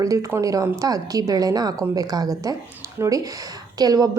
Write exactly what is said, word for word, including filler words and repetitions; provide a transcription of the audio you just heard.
ತೊಳೆದಿಟ್ಕೊಂಡಿರೋ ಅಂಥ ಅಕ್ಕಿ ಬೇಳೆನ ಹಾಕ್ಕೊಬೇಕಾಗತ್ತೆ. ನೋಡಿ, ಕೆಲವೊಬ್ಬರು.